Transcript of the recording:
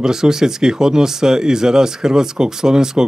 Dobrosusjedskih odnosa i za rast hrvatskog, slovenskog.